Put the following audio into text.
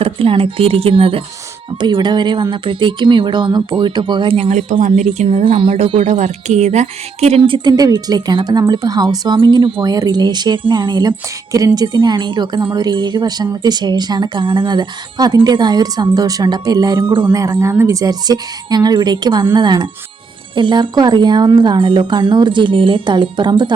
ത്തിലാണ് എത്തിയിരിക്കുന്നത്. അപ്പോൾ ഇവിടെ വരെ വന്നപ്പോഴത്തേക്കും ഇവിടെ ഒന്ന് പോയിട്ട് പോകാൻ ഞങ്ങളിപ്പോൾ വന്നിരിക്കുന്നത് നമ്മളുടെ കൂടെ വർക്ക് ചെയ്ത കിരൺജിത്തിന്റെ വീട്ടിലേക്കാണ്. അപ്പോൾ നമ്മളിപ്പോൾ ഹൗസ് വാമിങ്ങിന് പോയ റിലേഷേട്ടനെ ആണെങ്കിലും കിരൺജിത്തിനെ ആണെങ്കിലും ഒക്കെ നമ്മളൊരു 7 വർഷങ്ങൾക്ക് ശേഷമാണ് കാണുന്നത്. അപ്പോൾ അതിന്റേതായൊരു സന്തോഷമുണ്ട്. അപ്പോൾ എല്ലാവരും കൂടെ ഒന്ന് ഇറങ്ങാമെന്ന് വിചാരിച്ച് ഞങ്ങൾ ഇവിടേക്ക് വന്നതാണ്. എല്ലാവർക്കും അറിയാവുന്നതാണല്ലോ, കണ്ണൂർ ജില്ലയിലെ തളിപ്പറമ്പ്.